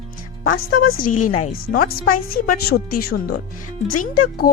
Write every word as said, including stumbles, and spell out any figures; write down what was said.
Pasta was really nice, not spicy, but সত্যি সুন্দর। ড্রিঙ্কটা।